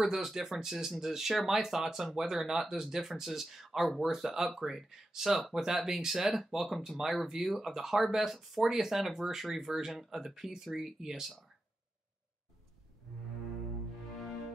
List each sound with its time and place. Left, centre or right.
0.0 s speech: centre